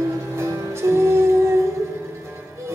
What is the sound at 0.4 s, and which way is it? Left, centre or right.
Music, right.